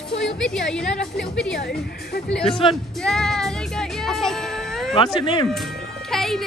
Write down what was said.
For your video, you know, like a little video. Like a little... This one? Yeah, there you go, yeah. Okay. What's your name? Kaylee.